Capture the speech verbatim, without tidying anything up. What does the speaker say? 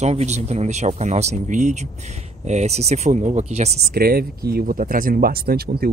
Só um videozinho pra não deixar o canal sem vídeo. É, se você for novo aqui, já se inscreve que eu vou estar trazendo bastante conteúdo.